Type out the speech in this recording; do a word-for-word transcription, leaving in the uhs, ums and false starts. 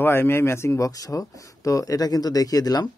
IMEI matching box সহ। তো এটা কিন্তু দেখিয়ে দিলাম।